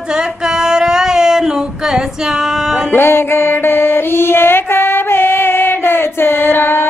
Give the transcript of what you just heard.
करे नुकसान। गडरिए का भेड़ चरा।